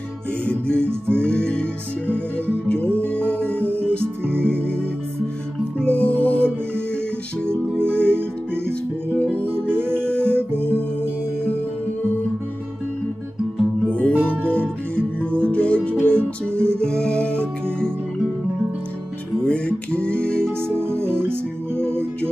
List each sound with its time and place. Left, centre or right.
0.5 s music: left
2.0 s music: right
3.1 s music: left
3.7 s music: right
5.8 s music: left
7.4 s music: right
10.0 s music: left
10.3 s music: right
13.8 s music: left
14.1 s music: right
15.3 s music: left
19.4 s music: left
21.0 s music: right